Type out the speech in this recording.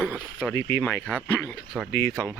สวัสดีปีใหม่ครับ สวัสดี